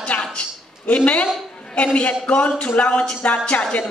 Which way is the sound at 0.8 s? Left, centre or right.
Left.